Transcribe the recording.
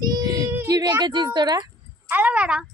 কি মেখেছিস তোরা? Aloe vera.